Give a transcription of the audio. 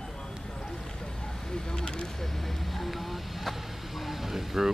The group.